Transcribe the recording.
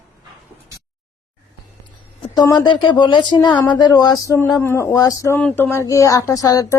তোমাদেরকে বলেছি না আমাদের ওয়াশরুম তোমার গিয়ে 8টা 8:30।